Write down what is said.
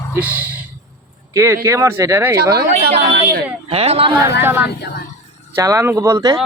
ইস, কে কে মারছে এটা রে এভাবে? হ্যাঁ, চালান বলতে?